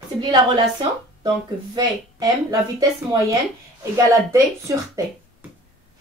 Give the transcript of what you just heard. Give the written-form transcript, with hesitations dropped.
كتب لي la relation. Donc VM, la vitesse moyenne, égale à D sur T.